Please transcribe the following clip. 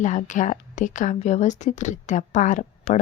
घ्या, ते काम व्यवस्थितरित्या पार.